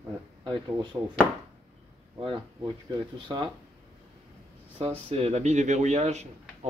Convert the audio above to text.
Voilà, avec le ressort au fond. Voilà, vous récupérez tout ça. Ça, c'est la bille de verrouillage.